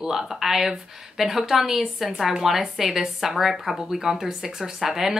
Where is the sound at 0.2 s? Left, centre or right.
Centre.